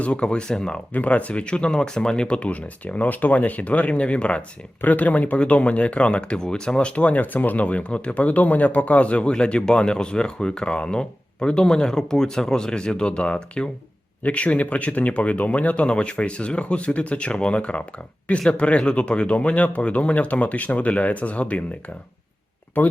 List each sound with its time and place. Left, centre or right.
0.0 s speech: left
0.9 s speech: left
4.8 s speech: left